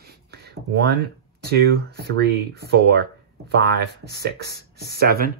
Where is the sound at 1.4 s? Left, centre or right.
Right.